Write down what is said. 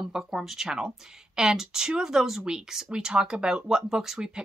Bookworms channel. And 2 of those weeks, we talk about what books we picked.